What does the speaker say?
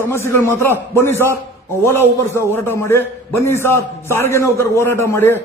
ಸಮಸ್ಯೆಗಳು ಮಾತ್ರ ಬನ್ನಿ ಸರ್, ಓಲಾ ಊಬರ್ ಹೋರಾಟ ಮಾಡಿ, ಬನ್ನಿ ಸರ್, ಸಾರಿಗೆ ನೌಕರ ಹೋರಾಟ ಮಾಡಿ.